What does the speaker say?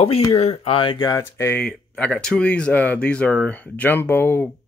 Over here, I got two of these. These are jumbo.